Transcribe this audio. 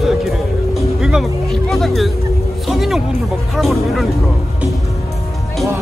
길에. 왜냐면 길바닥에 성인용품들 막 팔아버리고 이러니까. 와.